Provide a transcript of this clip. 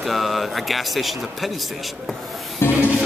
A gas station's a petty station.